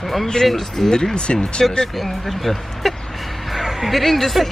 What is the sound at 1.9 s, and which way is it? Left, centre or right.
Speech, centre.